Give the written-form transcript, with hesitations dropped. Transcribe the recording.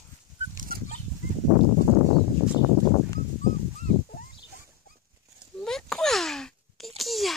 Mais quoi? Qu'est-ce qu'il y a?